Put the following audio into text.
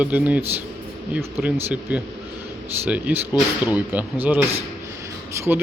Одиниць. І, в принципі, все. І склоструйка. Зараз сходимо.